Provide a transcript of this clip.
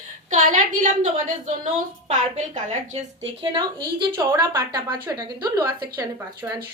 Colour দিলাম তোমাদের জন্য purple colour, just দেখে নাও। এই যে চওড়া পাটটা পাচ্ছ, এটা কিন্তু লোয়ার সেকশনে পাচ্ছ। অ্যান্ড